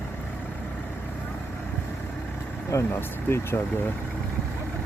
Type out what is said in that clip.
Ön lastiği de içeride.